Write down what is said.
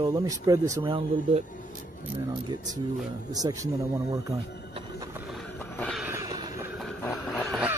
So let me spread this around a little bit, and then I'll get to the section that I want to work on.